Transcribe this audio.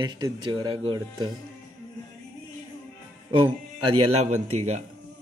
ಎಷ್ಟು ಜೋರಾಗಿ ಓಡ್ತು. ಓ, ಅದೆಲ್ಲ ಬಂತೀಗ.